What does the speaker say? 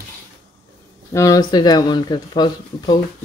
No, let's do that one because the post.